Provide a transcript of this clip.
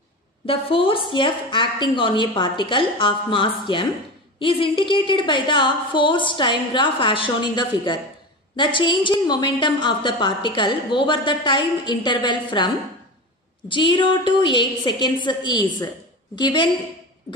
The force F acting on a particle of mass m is indicated by the force time graph as shown in the figure. The change in momentum of the particle over the time interval from 0 to 8 seconds is given.